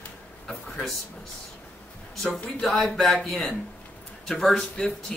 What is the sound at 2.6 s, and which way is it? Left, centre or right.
A man's voice, centre.